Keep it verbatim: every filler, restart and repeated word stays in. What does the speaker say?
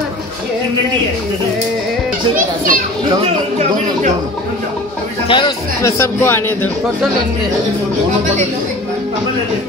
ये दोनों दोनों। खैर सबको आने दो, फोटो लेने दो। पापा ले लो एक बार। पापा ले लो।